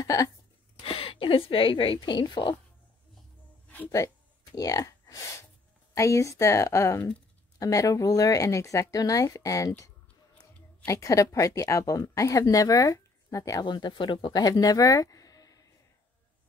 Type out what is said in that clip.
It was very, very painful. But yeah, I used a metal ruler and X-Acto knife, and I cut apart the album. I have never, not the album, the photo book. I have never